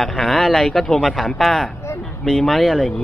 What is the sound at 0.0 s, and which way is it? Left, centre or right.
Speech, centre.